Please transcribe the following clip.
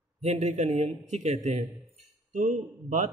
Henry का नियम ही कहते हैं। तो बात।